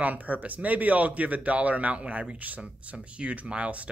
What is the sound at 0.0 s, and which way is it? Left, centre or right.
A man's voice, right.